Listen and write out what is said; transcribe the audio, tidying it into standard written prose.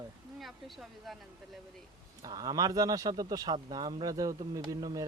আপনি সবই জানেন তাহলে এবারে। আমার জানার সাথে তো স্বাদ না, আমরা যেহেতু বিভিন্ন মেয়ের।